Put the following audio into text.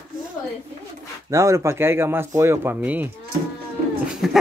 Tú lo decís. No, pero para que haya más pollo para mí. Ah.